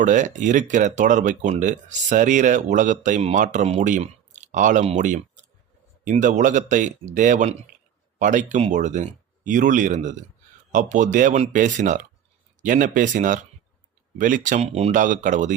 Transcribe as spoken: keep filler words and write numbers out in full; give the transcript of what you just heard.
இருக்கிற தொடர்பை கொண்டு சரீர உலகத்தை மாற்ற முடியும், ஆள முடியும். இந்த உலகத்தை தேவன் படைக்கும் பொழுது இருள் இருந்தது. அப்போ தேவன் பேசினார். என்ன பேசினார்? வெளிச்சம் உண்டாக கடவுது.